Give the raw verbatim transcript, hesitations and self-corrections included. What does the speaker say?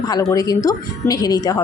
ভালো করে কিন্তু মেখে নিতে হবে।